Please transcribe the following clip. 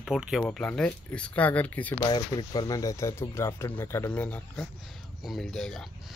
Import किया हुआ plant है। इसका अगर किसी बायर को रिक्वायरमेंट रहता है तो ग्राफ्टेड मैकाडेमिया नट का वो मिल जाएगा।